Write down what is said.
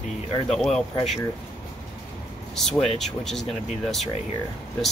Or the oil pressure switch, which is going to be this right here. This